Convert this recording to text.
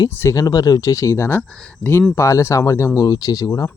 Second బర్రె వచ్చేసి ఇదనా. దీని పాల సామర్థ్యం వచ్చేసి కూడా.